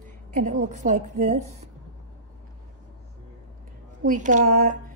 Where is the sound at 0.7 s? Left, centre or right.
Right.